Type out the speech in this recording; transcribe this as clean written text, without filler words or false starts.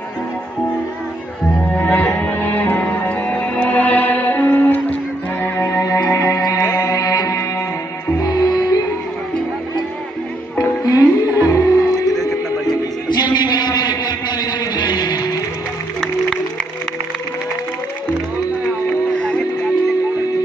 कितना बढ़िया।